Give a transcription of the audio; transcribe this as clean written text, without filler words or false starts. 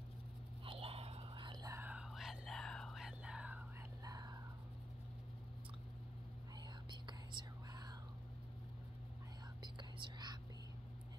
Hello, hello, hello, hello, hello. I hope you guys are well. I hope you guys are happy.